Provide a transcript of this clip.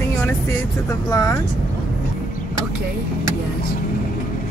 You want to say to the vlog? Okay, yes.